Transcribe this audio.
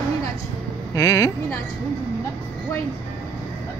ሚናች። ወይን።